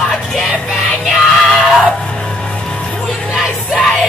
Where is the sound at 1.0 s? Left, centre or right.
Centre.